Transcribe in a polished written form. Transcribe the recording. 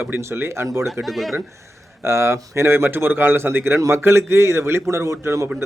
அப்படின்னு சொல்லி அன்போடு கேட்டுக்கொள்கிறேன். எனவே மற்றும் ஒரு காலில் சந்திக்கிறேன். மக்களுக்கு இதை விழிப்புணர்வு ஊட்டணும் அப்படின்றது.